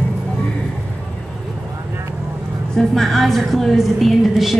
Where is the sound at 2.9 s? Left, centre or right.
Centre.